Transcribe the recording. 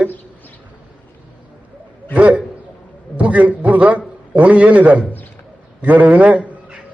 Ve bugün burada onu yeniden görevine.